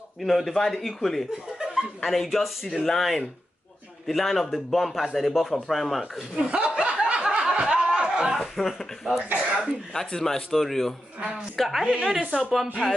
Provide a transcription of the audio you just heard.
You know, divide it equally. And then you just see the line. The line of the bum pads that they bought from Primark. That is my story. I didn't know they sell bum pads.